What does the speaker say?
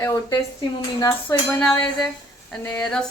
એવો tasty mummy નાસ્તોય બનાવે છે અને.